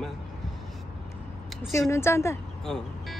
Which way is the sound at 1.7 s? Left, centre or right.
Centre.